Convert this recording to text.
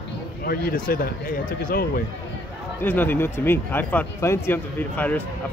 Are you to say that, hey, I took his old way? There's nothing new to me. I fought plenty of undefeated fighters. I